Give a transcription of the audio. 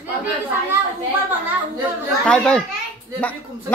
Kai pei.